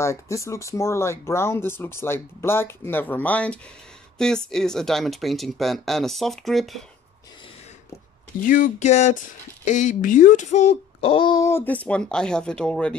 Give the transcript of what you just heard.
This looks more like brown, this looks like black, never mind. This is a diamond painting pen and a Sofgrip. You get a beautiful, oh, this one, I have it already.